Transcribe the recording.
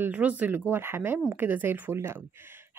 الرز اللي جوه الحمام وكده زي الفل قوي.